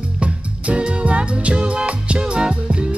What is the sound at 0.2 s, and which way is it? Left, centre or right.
Music, right.